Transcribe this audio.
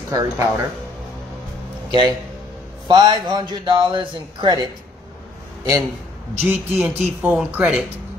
Curry powder. Okay? $500 in credit, in GT&T phone credit.